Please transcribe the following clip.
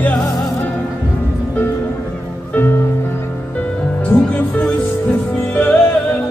Tú que fuiste fiel.